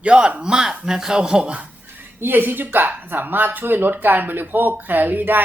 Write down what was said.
ยอดมากนะครับผม ฮิยาชิจุกะสามารถช่วยลดการบริโภคแคลอรี่ได้